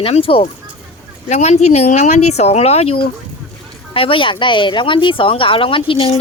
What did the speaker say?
นำโชค รางวัลที่ 1 รางวัลที่ 2 รออยู่ ใครบ่อยากได้รางวัลที่ 2 ก็เอารางวัลที่ 1